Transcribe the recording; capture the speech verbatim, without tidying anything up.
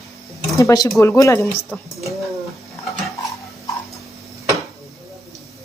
हे अशी गोल गोल आली मस्त.